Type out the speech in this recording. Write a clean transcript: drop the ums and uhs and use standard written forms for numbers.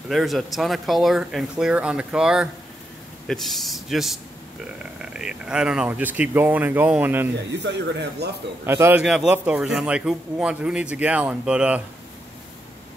There's a ton of color and clear on the car. It's just, I don't know, just keep going and going. And yeah, you thought you were going to have leftovers. I thought I was going to have leftovers, and I'm like, who needs a gallon? But